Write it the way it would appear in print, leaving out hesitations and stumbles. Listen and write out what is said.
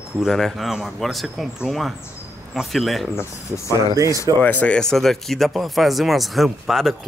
Loucura, né? Não, agora você comprou uma filé. Nossa Senhora. Parabéns pela Ó, essa daqui dá pra fazer umas rampadas com